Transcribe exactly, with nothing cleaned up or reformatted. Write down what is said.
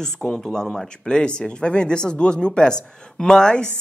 Desconto lá no Marketplace, a gente vai vender essas duas mil peças. Mas